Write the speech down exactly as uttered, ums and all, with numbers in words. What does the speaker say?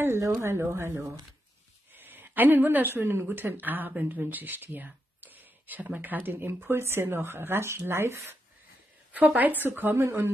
Hallo, hallo, hallo. Einen wunderschönen guten Abend wünsche ich dir. Ich habe mal gerade den Impuls, hier noch rasch live vorbeizukommen und